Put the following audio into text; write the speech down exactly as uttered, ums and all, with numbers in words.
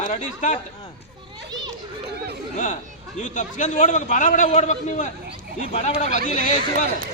Ready, start. ಹಾ, ನೀವು ತಪ್ಸ್ಕೊಂಡ್ ಓಡ್ಬೇಕು, ಬಡ ಬಡ ಓಡ್ಬೇಕು ನೀವು. ನೀ ಬಡ ಬಡ ಒದಿಲ್ಲ. ಏ ಶಿವರ್.